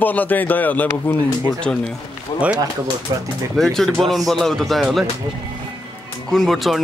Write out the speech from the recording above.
पर्ला त्यहीँ दाइहरूलाई अब कुन बोट चढ्ने हो है? ल एकचोटि बोलाउनु पर्ला उता दाइहरूलाई, कुन बोट चढ्ने।